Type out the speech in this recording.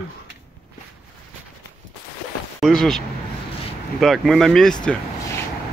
Слышишь? Так, мы на месте.